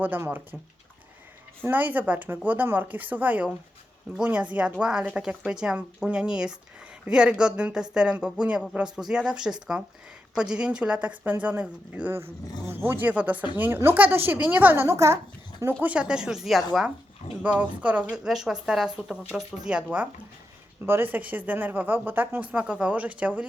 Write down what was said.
Głodomorki. No i zobaczmy, głodomorki wsuwają. Bunia zjadła, ale tak jak powiedziałam, Bunia nie jest wiarygodnym testerem, bo Bunia po prostu zjada wszystko. Po 9 latach spędzonych w budzie, w odosobnieniu. Nuka do siebie, nie wolno, Nuka! Nukusia też już zjadła, bo skoro weszła z tarasu, to po prostu zjadła. Borysek się zdenerwował, bo tak mu smakowało, że chciał